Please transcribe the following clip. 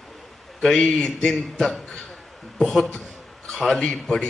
कई दिन तक बहुत खाली पड़ी।